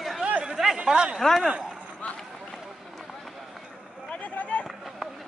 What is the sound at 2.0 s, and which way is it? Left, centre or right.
Run, left.